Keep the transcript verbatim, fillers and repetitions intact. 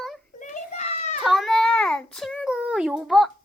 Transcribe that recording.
저는 친구 요번.